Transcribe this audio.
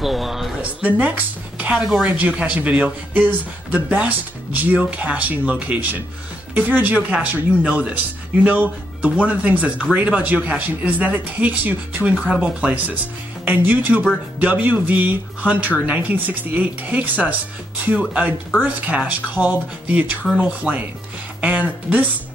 The next category of geocaching video is the best geocaching location. If you're a geocacher, you know this. You know one of the things that's great about geocaching is that it takes you to incredible places. And YouTuber WV Hunter 1968 takes us to an earth cache called the Eternal Flame. And this